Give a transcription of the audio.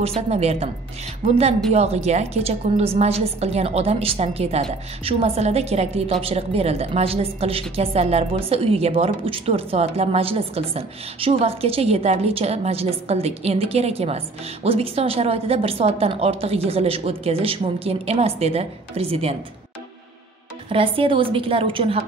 Ko'rsatma berdim. Bundan buyog'iga kecha-kunduz majlis qilgan odam ishdan ketadi. Shu masalada kerakli topshiriq berildi. Majlis qilishga kasallar bo'lsa, uyiga borib 3-4 soatlab majlis qilsin. Shu vaqtgacha yetarlicha majlis qildik, endi kerak emas. O'zbekiston sharoitida 1 soatdan ortiq yig'ilish o'tkazish mumkin emas, dedi prezident. Rossiyada o'zbeklar uchun.